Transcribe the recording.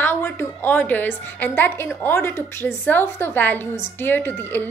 Power to orders, and that in order to preserve the values dear to the